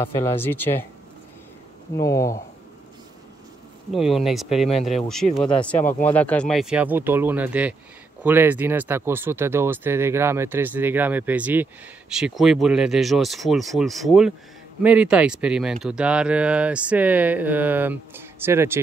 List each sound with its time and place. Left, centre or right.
0.0 s speech: centre
2.0 s speech: centre
3.9 s speech: centre